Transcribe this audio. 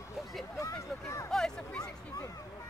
What's it? No face, no case. Oh, it's a 360 thing.